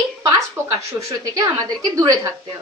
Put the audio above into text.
এই 5 প্রকার শস্য থেকে আমাদেরকে দূরে থাকতে হবে।